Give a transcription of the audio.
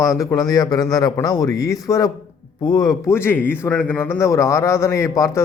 வந்து குழந்தையாக பிறந்தார் அப்படின்னா ஒரு ஈஸ்வர பூஜை, ஈஸ்வரனுக்கு நடந்த ஒரு ஆராதனையை பார்த்த.